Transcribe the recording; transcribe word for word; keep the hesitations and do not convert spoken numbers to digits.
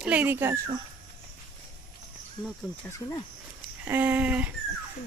এইদিকে আসো। নতুন চাষি না। হ্যাঁ।